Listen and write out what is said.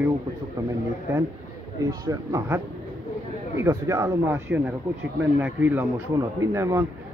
Jókot szoktam menni itten, és na hát igaz, hogy állomás, jönnek a kocsik, mennek, villamos, vonat, minden van.